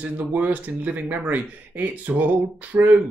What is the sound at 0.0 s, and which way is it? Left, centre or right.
Speech, right.